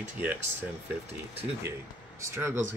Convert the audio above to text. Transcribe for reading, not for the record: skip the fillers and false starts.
GTX 1050 2 gig struggles.